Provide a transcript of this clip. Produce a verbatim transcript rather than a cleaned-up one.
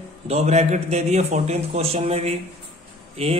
दो ब्रैकेट दे दिए fourteen question में भी। ए।